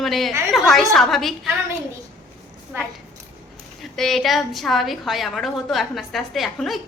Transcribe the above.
মানে এটা হয় স্বাভাবিক। আমার মেহেন্দি বাই। তো এটা স্বাভাবিক হয়, আমারও হতো, এখন আস্তে আস্তে এখনো।